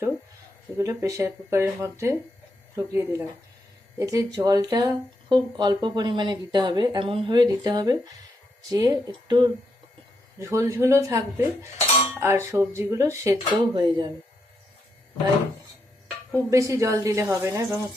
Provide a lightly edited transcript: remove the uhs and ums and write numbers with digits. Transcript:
এগুলো প্রেশার কুকারের মধ্যে ঢুকিয়ে দিলাম। এতে জলটা খুব অল্প পরিমাণে দিতে হবে, এমনভাবে দিতে হবে যে একটু ঝোল ঝোলও থাকবে আর সবজিগুলো সেদ্ধও হয়ে যাবে। তাই খুব বেশি জল দিলে হবে না এবং।